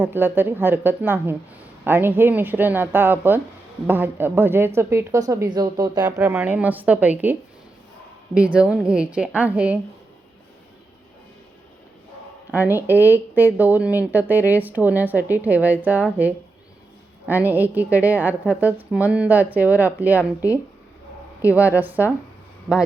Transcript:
घातला तरी हरकत नाही. आणि हे मिश्रण आता आपण भज्याचं पीठ कसं भिजवतो त्याप्रमाणे मस्तपैकी भिजवून घ्यायचे आहे. आणि 1 ते 2 मिनटं ते रेस्ट होण्यासाठी ठेवायचं आहे. आणि एकीकडे अर्थातच मंद आचेवर आपली आमटी किंवा रस्सा भाजी.